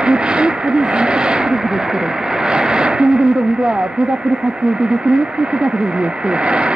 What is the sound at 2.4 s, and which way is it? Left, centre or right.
Radio, centre.